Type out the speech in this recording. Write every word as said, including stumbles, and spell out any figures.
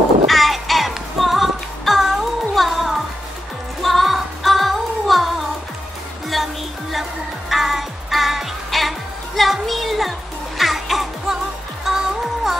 I am. Oh oh oh oh oh. Love me, love who I I am. Love me, love who I am. Oh oh.